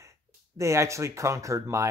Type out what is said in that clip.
They actually conquered my